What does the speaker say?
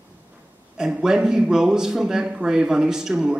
And when he rose from that grave on Easter morning,